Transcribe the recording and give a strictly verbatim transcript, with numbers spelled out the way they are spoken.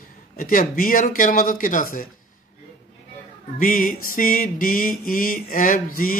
এতিয়া বি আৰু কেৰ মাজত কেইটা আছে? B C D E F G.